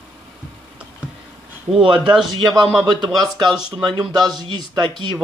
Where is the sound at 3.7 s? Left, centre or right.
Right.